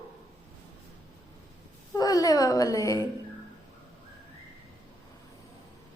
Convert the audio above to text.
ওলে বাবালে।